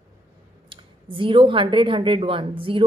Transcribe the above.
0 100 101, 0.